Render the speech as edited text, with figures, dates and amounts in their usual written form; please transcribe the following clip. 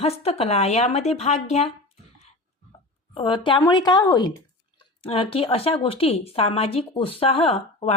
हस्तकला यामध्ये भाग घ्या. त्यामुळे काय होईल की अशा गोष्टी सामाजिक उत्साह.